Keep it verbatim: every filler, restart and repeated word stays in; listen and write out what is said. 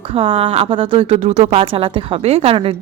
আপাতত একটু দ্রুত পা চালাতে হবে, কারণ।